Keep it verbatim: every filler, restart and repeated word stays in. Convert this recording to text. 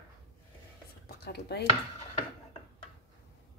نسبق هاد البيض.